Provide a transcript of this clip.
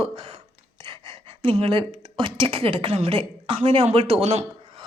നിങ്ങൾ ഒറ്റയ്ക്ക് കിടക്കണം ഇവിടെ. അങ്ങനെ ആകുമ്പോൾ തോന്നും.